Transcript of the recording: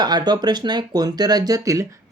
आठवा प्रश्न आहे, कोणत्या राज्यातील